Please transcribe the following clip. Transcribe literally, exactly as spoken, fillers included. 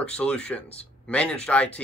Solutions, managed I T.